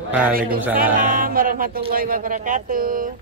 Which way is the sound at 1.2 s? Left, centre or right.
Right.